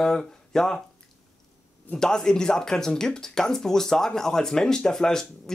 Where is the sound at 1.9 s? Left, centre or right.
Centre.